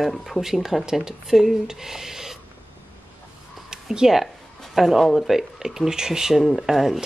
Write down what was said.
Protein content of food. Yeah, and all about like nutrition and